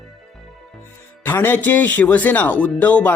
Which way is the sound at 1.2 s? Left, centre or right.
Left.